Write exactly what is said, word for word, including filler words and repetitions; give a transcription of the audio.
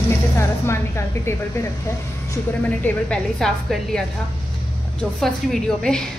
में से सारा सामान निकाल के टेबल पे रखा है। शुक्र है मैंने टेबल पहले ही साफ़ कर लिया था जो फर्स्ट वीडियो पे।